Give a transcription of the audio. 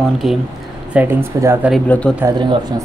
Phone की settings पे जाकर ही Bluetooth tethering option.